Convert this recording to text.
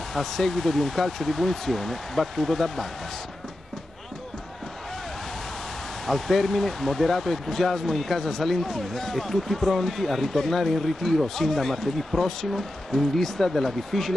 a seguito di un calcio di punizione battuto da Barbas. Al termine, moderato entusiasmo in casa salentina e tutti pronti a ritornare in ritiro sin da martedì prossimo in vista della difficile